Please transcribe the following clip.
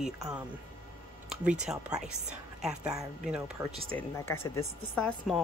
retail price after I, you know, purchased it. And like I said, this is the size small.